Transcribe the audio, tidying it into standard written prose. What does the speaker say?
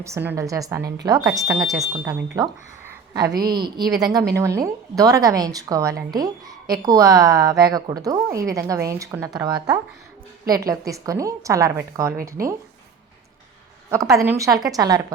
సున్నుండలు చేస్తాను ఇంట్లో, ఖచ్చితంగా చేసుకుంటాం ఇంట్లో. అవి ఈ విధంగా మినుముల్ని దోరగా వేయించుకోవాలండి, ఎక్కువ వేగకూడదు. ఈ విధంగా వేయించుకున్న తర్వాత ప్లేట్లోకి తీసుకొని చల్లారబెట్టుకోవాలి. వీటిని ఒక 10 నిమిషాలకే చల్లారిపోతుంది.